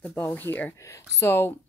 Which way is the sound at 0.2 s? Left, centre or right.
Left.